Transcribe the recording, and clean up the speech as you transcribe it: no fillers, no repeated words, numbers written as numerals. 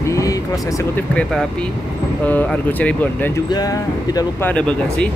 Di kelas eksekutif kereta api Argo Cirebon. Dan juga tidak lupa ada bagasi.